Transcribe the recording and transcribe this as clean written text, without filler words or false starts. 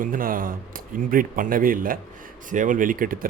வந்து நான் இன்ப்ரீட் பண்ணவே இல்லை. சேவல் வெளிக்கட்டு.